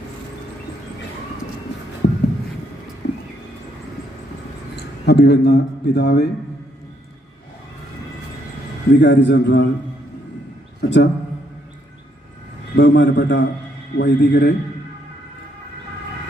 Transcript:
അഭിവന്ദ്യ പിതാവേ, വികാരി ജനറൽ അച്ഛ, ബഹുമാനപ്പെട്ട വൈദികരെ.